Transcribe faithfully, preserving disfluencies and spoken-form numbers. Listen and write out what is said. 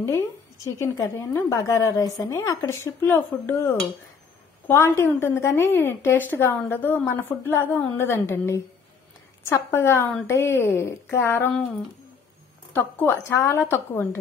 Chicken curry అన్న bagara rice అని. అక్కడ షిప్లో ఫుడ్ క్వాలిటీ ఉంటుంది కానీ టేస్ట్గా ఉండదు, మన ఫుడ్ లాగా ఉండదంటండి. చప్పగా ఉంటే కారం తక్కువ, చాలా తక్కువ ఉంటుంది.